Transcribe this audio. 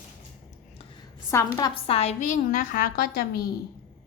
สำหรับสายวิ่งนะคะก็จะมี